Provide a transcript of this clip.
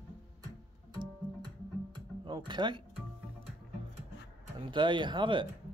Okay, and there you have it.